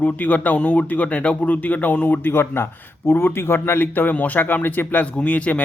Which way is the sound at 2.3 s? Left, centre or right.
Left.